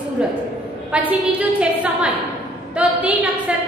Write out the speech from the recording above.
સૂરજ. પછી બીજું છે સમય, તો તીન અક્ષર.